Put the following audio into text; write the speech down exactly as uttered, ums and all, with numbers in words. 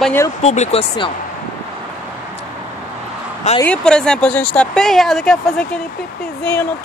Banheiro público assim, ó. Aí, por exemplo, a gente tá perreado, quer fazer aquele pipizinho, não.